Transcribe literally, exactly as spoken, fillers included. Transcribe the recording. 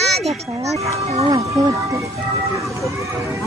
Oh, aku.